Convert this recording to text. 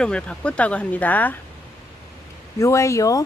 이름을 바꿨다고 합니다. 요아이요.